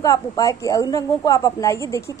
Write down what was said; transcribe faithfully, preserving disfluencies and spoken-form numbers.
का आप उपाय किया, उन रंगों को आप अपनाइए, देखिए।